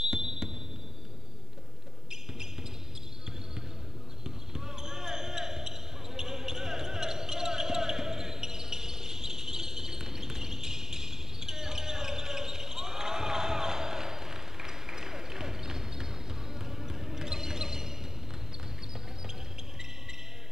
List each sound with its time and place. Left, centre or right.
0.0 s basketball bounce: centre
4.2 s basketball bounce: centre